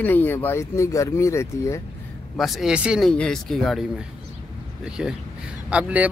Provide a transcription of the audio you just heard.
नहीं है भाई, इतनी गर्मी रहती है, बस एसी नहीं है इसकी गाड़ी में। देखिए अब।